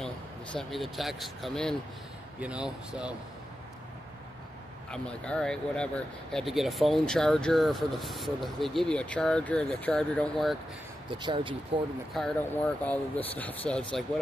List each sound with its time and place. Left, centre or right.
0.0 s speech: centre
4.9 s speech: centre
11.1 s speech: right
12.1 s speech: centre